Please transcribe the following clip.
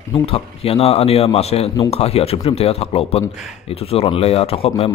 Hnung thak hian a ania, mahse hnung kha a hiah hrim hrim thei a, thak loh pawn ih chu chu rawn lei a tha khawp mai.